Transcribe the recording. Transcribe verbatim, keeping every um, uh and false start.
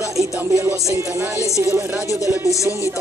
Y también lo hacen canales. Síguelo en radio, televisión y